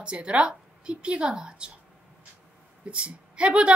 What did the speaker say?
얘들아? PP가 나왔죠. 그치? have.